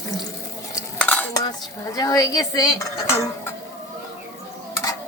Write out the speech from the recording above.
মাছ ভাজা হয়ে গেছে এখন।